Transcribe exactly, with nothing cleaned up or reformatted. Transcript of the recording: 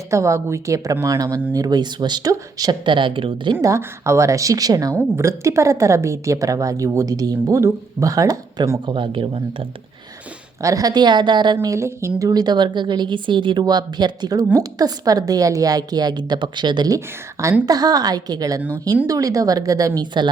ವ್ಯರ್ಥವಾಗುವಿಕೆಯ ಪ್ರಮಾಣವನ್ನು ನಿರ್ವಹಿಸುವಷ್ಟು ಶಕ್ತರಾಗಿರುವುದರಿಂದ ಅವರ ಶಿಕ್ಷಣವು ವೃತ್ತಿಪರ ತರಬೇತಿಯ ಪರವಾಗಿ ಓದಿದೆ ಎಂಬುದು ಬಹಳ ಪ್ರಮುಖವಾಗಿರುವಂಥದ್ದು. ಅರ್ಹತೆಯ ಆಧಾರದ ಮೇಲೆ ಹಿಂದುಳಿದ ವರ್ಗಗಳಿಗೆ ಸೇರಿರುವ ಅಭ್ಯರ್ಥಿಗಳು ಮುಕ್ತ ಸ್ಪರ್ಧೆಯಲ್ಲಿ ಆಯ್ಕೆಯಾಗಿದ್ದ ಪಕ್ಷದಲ್ಲಿ ಅಂತಹ ಆಯ್ಕೆಗಳನ್ನು ಹಿಂದುಳಿದ ವರ್ಗದ ಮೀಸಲಾ.